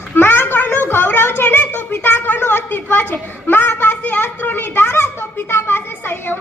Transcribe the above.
મા કોનું ગૌરવ છે ને તો પિતા કોનું અસ્તિત્વ છે. મા પાસે અસ્ત્રોની ધારા તો પિતા પાસે સંયમ.